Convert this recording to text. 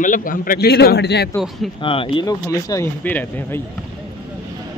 मतलब हम प्रैक्टिस ये लोग हट जाए तो। हाँ, ये लोग हमेशा यहीं पे रहते हैं भाई।